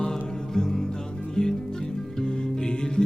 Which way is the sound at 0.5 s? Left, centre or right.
Centre.